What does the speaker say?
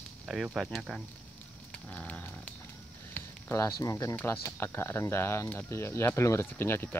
Tapi obatnya kan kelas mungkin kelas agak rendahan, tapi ya belum rezekinya gitu.